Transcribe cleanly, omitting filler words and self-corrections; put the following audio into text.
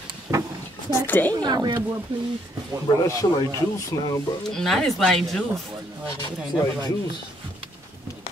Damn. Red Bull, please. Bro, that shit like juice now, bro. Not it's like juice. It's like juice.